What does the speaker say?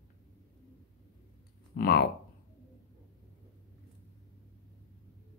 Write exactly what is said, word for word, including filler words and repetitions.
Một.